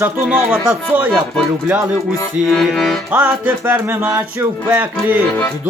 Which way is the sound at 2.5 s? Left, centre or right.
Centre.